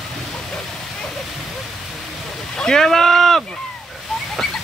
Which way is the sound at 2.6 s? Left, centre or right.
Centre.